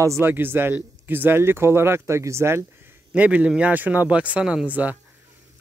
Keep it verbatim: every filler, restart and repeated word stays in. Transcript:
Fazla güzel. Güzellik olarak da güzel. Ne bileyim ya, şuna baksanıza.